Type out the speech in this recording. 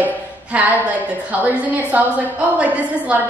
Had like the colors in it, so I was like, oh, like this has a lot of